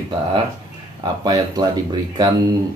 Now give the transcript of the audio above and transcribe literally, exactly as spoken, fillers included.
Kita apa yang telah diberikan.